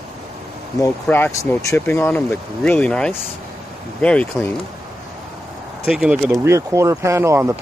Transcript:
No cracks, no chipping on them. Look really nice, very clean. Taking a look at the rear quarter panel on the